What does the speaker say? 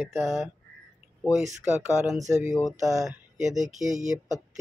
है वो इसका कारण से भी होता है। ये देखिए ये पत्ती।